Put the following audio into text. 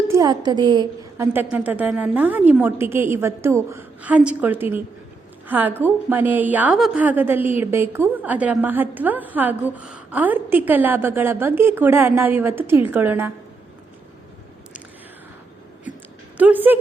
ಆಗ್ತದೆ ಅಂತಕ್ಕಂಥದ್ದನ್ನು ನಾನು ನಿಮ್ಮೊಟ್ಟಿಗೆ ಇವತ್ತು ಹಂಚಿಕೊಳ್ತೀನಿ. ಹಾಗೂ ಮನೆಯ ಯಾವ ಭಾಗದಲ್ಲಿ ಇಡಬೇಕು, ಅದರ ಮಹತ್ವ ಹಾಗೂ ಆರ್ಥಿಕ ಲಾಭಗಳ ಬಗ್ಗೆ ಕೂಡ ನಾವಿವತ್ತು ತಿಳ್ಕೊಳ್ಳೋಣ. ತುಳಸಿ.